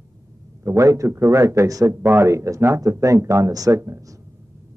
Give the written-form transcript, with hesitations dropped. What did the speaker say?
The way to correct a sick body is not to think on the sickness.